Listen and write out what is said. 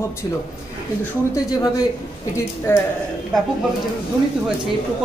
ছিল, কিন্তু শুরুতে যেভাবে এটি ব্যাপকভাবে যেভাবে দুর্নীতি হয়েছে, এই প্রকল্প।